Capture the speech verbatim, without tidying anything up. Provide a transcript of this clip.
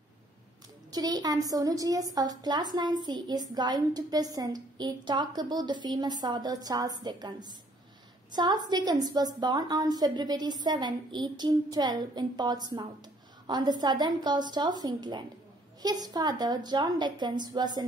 Today I am Sonu G S of Class nine C is going to present a talk about the famous author Charles Dickens. Charles Dickens was born on February seventh, eighteen twelve in Portsmouth, on the southern coast of England. His father, John Dickens, was an